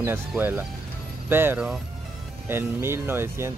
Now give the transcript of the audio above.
Una escuela. Pero en 1900.